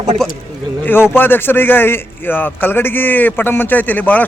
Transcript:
ಈಗ ಉಪಾಧ್ಯಕ್ಷರು, ಈಗ ಕಲಘಟಗಿ ಪಟ್ಟಣ ಪಂಚಾಯತಿಯಲ್ಲಿ ಭಾಳಷ್ಟು.